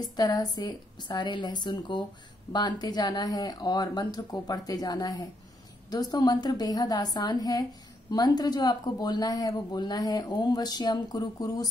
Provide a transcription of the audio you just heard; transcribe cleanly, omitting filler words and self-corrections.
इस तरह से सारे लहसुन को बांधते जाना है और मंत्र को पढ़ते जाना है। दोस्तों, मंत्र बेहद आसान है। मंत्र जो आपको बोलना है वो बोलना है ओम वश्यम कुरु कुरु।